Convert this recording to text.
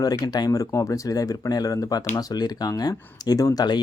வரைக்கும் டைம் இருக்கும் அப்படின்னு சொல்லி தான் விற்பனையாளர் வந்து பார்த்தோம்னா சொல்லியிருக்காங்க. இதுவும் தலை.